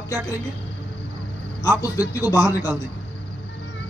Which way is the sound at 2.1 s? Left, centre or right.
Centre.